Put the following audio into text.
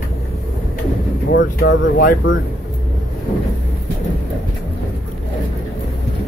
Port starboard wiper.